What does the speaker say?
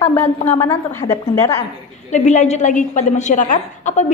Tambahan pengamanan terhadap kendaraan. Lebih lanjut lagi kepada masyarakat, apabila